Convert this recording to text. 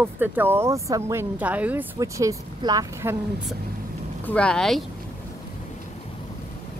The doors and windows, which is black and grey.